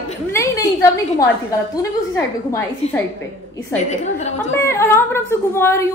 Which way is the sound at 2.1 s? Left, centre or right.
Centre.